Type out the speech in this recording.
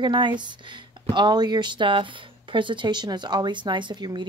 Organize all your stuff. Presentation is always nice if you're meeting.